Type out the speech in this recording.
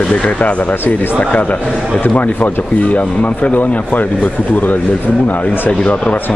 Decretata la sede distaccata del Tribunale di Foggia qui a Manfredonia, qual è dunque il futuro del Tribunale in seguito all'approvazione?